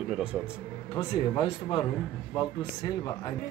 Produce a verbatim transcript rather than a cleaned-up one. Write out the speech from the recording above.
Mir das Herz. Tossi, weißt du warum? Weil du selber ein